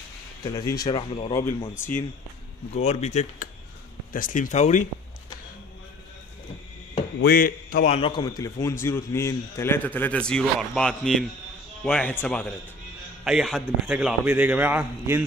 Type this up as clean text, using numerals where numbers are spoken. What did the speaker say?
30 شارع أحمد عرابي، المهندسين، بجوار بيتك، تسليم فوري. وطبعا رقم التليفون 02 330 42 173. اي حد محتاج العربية دي يا جماعة ينزل.